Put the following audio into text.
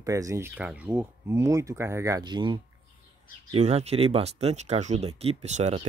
Pezinho de caju, muito carregadinho. Eu já tirei bastante caju daqui, pessoal, era até